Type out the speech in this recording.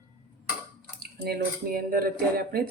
અને લોટની અંદર અત્યારે આપણે